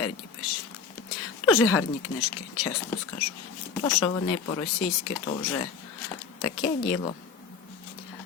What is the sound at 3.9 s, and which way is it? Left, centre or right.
Speech, centre.